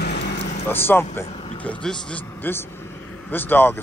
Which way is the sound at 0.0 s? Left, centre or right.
Left.